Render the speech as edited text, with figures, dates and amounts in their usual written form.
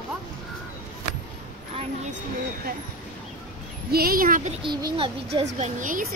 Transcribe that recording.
And ये slope है, ये यहाँ पर ईविंग अभी जस्ट बनी है। ये।